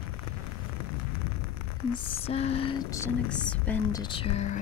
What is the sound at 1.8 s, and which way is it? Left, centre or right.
Speech, left.